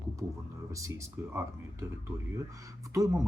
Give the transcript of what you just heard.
Окупованою російською армією територією в той момент.